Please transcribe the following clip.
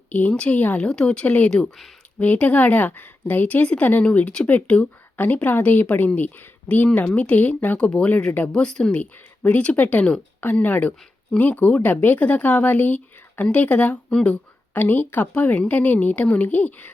ఏం చెయ్యాలో తోచలేదు. వేటగాడా, దయచేసి తనను విడిచిపెట్టు అని ప్రాధేయపడింది. దీన్నమ్మితే నాకు బోలెడు డబ్బొస్తుంది, విడిచిపెట్టను అన్నాడు. నీకు డబ్బే కదా కావాలి, అంతే కదా, ఉండు అని కప్ప వెంటనే నీట మునిగి.